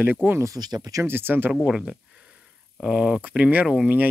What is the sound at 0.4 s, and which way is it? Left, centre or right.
Speech, right.